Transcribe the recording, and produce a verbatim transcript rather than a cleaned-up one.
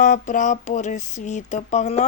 Прапори світу. Погнали.